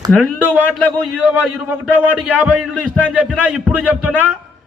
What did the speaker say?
రెండు వార్డులకు 21వ వార్డుకి 50 ఇండ్లు ఇస్తా అని చెప్పినా ఇప్పుడు చెప్తున్నా.